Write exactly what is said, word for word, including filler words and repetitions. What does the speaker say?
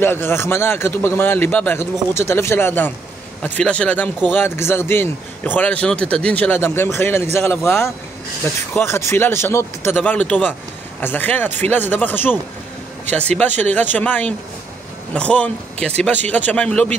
רחמנא, כתוב בגמרא, ליבא, הקדוש ברוך הוא רוצה את הלב של האדם. התפילה של האדם קורעת גזר דין, יכולה לשנות את הדין של האדם, גם אם חלילה נגזר עליו רעה, בכוח התפילה לשנות את הדבר לטובה. אז לכן התפילה זה דבר חשוב. כשהסיבה של יראת שמיים, נכון, כי הסיבה של יראת שמיים לא.